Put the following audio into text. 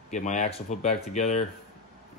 Get my axle put back together.